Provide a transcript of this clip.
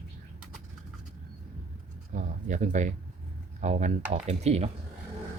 ก็อย่าเพิ่งไป เอามันออกเต็มที่เนาะ